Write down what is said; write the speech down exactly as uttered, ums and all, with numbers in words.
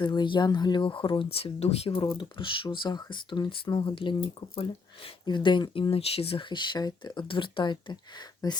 Сили, янголів-охоронців, духів роду, прошу захисту міцного для Нікополя. І вдень, і вночі захищайте, одвертайте весь.